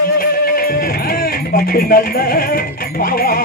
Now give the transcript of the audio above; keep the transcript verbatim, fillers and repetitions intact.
பட்டு நல்ல பாவா.